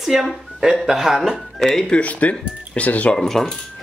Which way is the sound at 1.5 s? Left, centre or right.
Centre.